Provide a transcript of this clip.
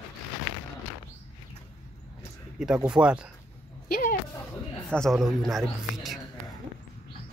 Itakufuata. Yeah. Sasa ona huyu unaharibu video.